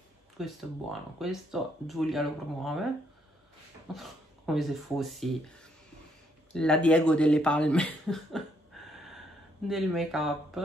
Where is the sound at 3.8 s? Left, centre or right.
Centre.